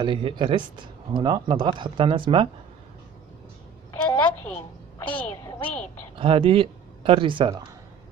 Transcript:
عليه rest. هنا نضغط حتى نسمع Connecting. Please wait. هذه الرسالة.